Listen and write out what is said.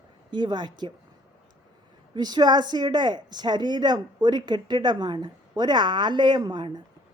ഈ വാക്യം. വിശ്വാസിയുടെ ശരീരം ഒരു കെട്ടിടമാണ്, ഒരാലയമാണ്.